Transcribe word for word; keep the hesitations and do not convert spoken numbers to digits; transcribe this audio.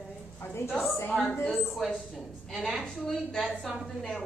Are they just saying Those are good this? questions. And actually, that's something that